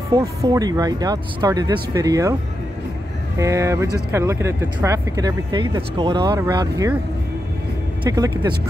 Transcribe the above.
4:40 right now at the start of this video, and we're just kind of looking at the traffic and everything that's going on around here. Take a look at this.